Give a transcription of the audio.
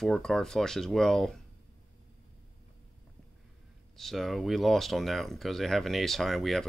Four card flush as well. So we lost on that because they have an ace high and we have